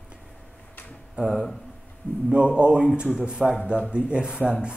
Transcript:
No, owing to the fact that the FN